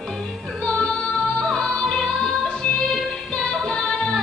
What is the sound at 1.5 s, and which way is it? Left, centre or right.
Music, centre.